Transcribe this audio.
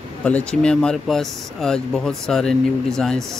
पलाची में हमारे पास आज बहुत सारे न्यू डिज़ाइंस।